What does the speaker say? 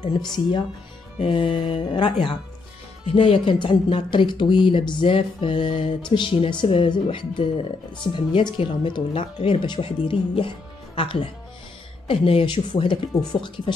نفسية رائعة. هنايا كانت عندنا طريق طويلة بزاف، تمشينا واحد 700 كيلومتر ولا غير باش واحد يريح عقله. هنايا شوفوا هذاك الأفق كيفاش.